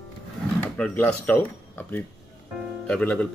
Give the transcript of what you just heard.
আপনার গ্লাসটাও আপনি অ্যাভেলেবেল।